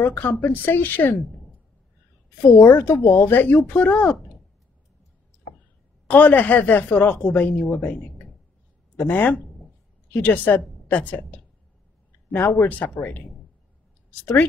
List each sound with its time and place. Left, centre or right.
0.0 s speech: left
6.0 s speech: left
8.9 s a woman's voice: left
12.6 s speech: left